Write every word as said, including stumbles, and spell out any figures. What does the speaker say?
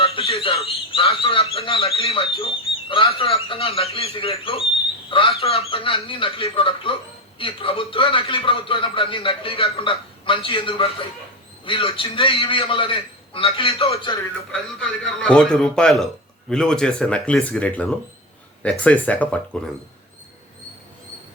రద్దు చేశారు. రాష్ట్ర వ్యాప్తంగా నకిలీ మద్యం, రాష్ట్ర వ్యాప్తంగా నకిలీ సిగరెట్లు, రాష్ట్ర వ్యాప్తంగా అన్ని నకిలీ ప్రొడక్ట్లు. ఈ ప్రభుత్వమే నకిలీ ప్రభుత్వం అయినప్పుడు అన్ని నకిలీ కాకుండా మంచి ఎందుకు పెడతాయి? వీళ్ళు వచ్చిందే ఈవీఎంలనే నకిలీతో వచ్చారు వీళ్ళు. ప్రజలతో అధికారంలో కోటి రూపాయలు విలువ చేసే నకిలీ సిగరెట్లను ఎక్సైజ్ శాఖ పట్టుకునింది.